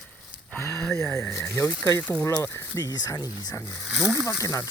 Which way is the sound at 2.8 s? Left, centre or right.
Left.